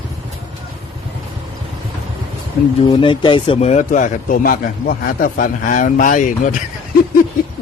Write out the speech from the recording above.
มันอยู่ในใจเสมอตัวคันโตมักนะบ่หาแต่ฝันหามันมาเองหมด